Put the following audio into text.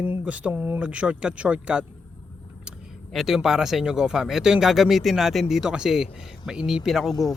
Gustong nag-shortcut shortcut. Ito yung para sa inyo, GoFam. Ito yung gagamitin natin dito kasi mainipin ako, Go.